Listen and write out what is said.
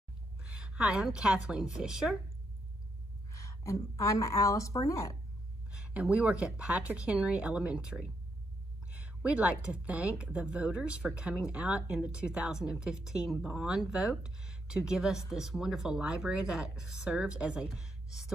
Hi, I'm Kathleen Fisher. And I'm Alice Burnett. And we work at Patrick Henry Elementary. We'd like to thank the voters for coming out in the 2015 bond vote to give us this wonderful library that serves as a